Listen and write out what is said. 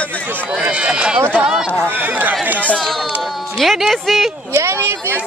Yeah, Nissy. Yeah, Nissy.